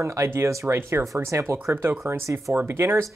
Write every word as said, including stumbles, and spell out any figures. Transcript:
Ideas right here. For example, cryptocurrency for beginners.